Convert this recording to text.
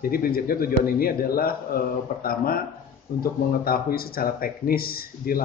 Jadi prinsipnya tujuan ini adalah pertama untuk mengetahui secara teknis di